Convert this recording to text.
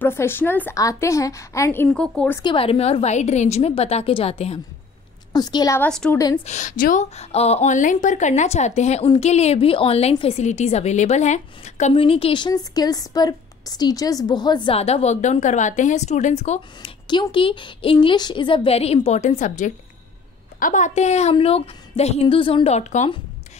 Professionals आते हैं and इनको कोर्स के बारे में और वाइड रेंज में बता के जाते हैं। उसके अलावा स्टूडेंट्स जो ऑनलाइन पर करना चाहते हैं उनके लिए भी online facilities available हैं। कम्युनिकेशन स्किल्स पर टीचर्स बहुत ज़्यादा वर्क डाउन करवाते हैं स्टूडेंट्स को, क्योंकि English is a very important subject. अब आते हैं हम लोग thehinduzone.com।